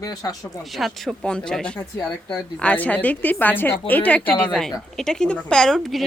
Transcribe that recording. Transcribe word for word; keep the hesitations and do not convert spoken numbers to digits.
সাতশো পঞ্চাশ। সাতশো পঞ্চাশ। দেখাচ্ছি আরেকটা ডিজাইন। আচ্ছা, দেখতেই পাচ্ছেন এটা একটা ডিজাইন, এটা কিন্তু প্যারট গ্রিন।